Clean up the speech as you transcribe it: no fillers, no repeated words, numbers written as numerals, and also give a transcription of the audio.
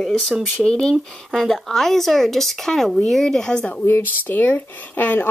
Is some shading, and the eyes are just kind of weird. It has that weird stare, and